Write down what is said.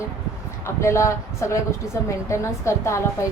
आपल्याला सगळ्या गोष्टीचा मेंटेनन्स करता आला पाहिजे.